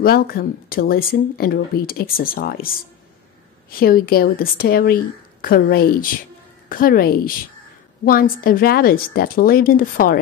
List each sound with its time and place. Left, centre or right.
0.0 s speech: left
3.8 s speech: left